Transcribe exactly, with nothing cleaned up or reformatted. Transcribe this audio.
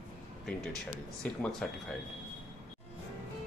Printed sari, silk mark certified.